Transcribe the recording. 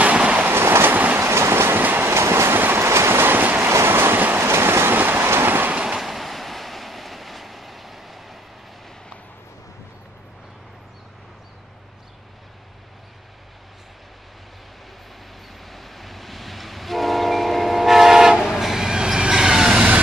(no speech)